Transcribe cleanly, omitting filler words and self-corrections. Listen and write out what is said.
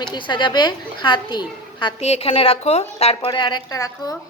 কি সাজাবে? হাতি। হাতি এখানে রাখো, তারপরে আরেকটা রাখো।